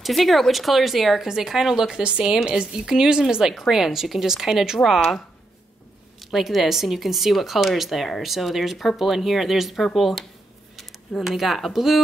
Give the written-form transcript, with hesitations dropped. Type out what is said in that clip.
To figure out which colors they are, because they kind of look the same, is you can use them as like crayons. You can just kind of draw like this and you can see what colors they are. So there's a purple in here, there's the purple, and then they got a blue.